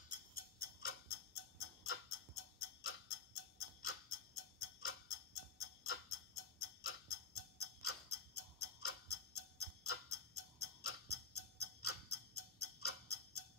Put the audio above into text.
(no speech)